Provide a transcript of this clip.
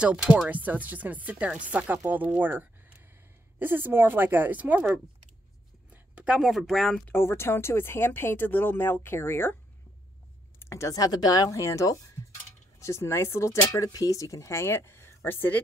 Still porous, so it's just going to sit there and suck up all the water. This is more of like a, it's more of a, got more of a brown overtone to it. It's hand-painted little mail carrier. It does have the bell handle. It's just a nice little decorative piece. You can hang it or sit it.